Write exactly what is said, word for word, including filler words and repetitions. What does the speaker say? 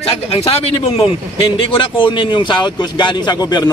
Ang sabi ni Bongbong, hindi ko na kunin yung sahod ko galing sa gobyerno.